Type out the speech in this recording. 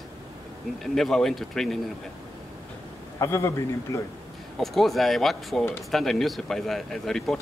Never went to train anywhere. Have you ever been employed? Of course, I worked for Standard Newspaper as a reporter.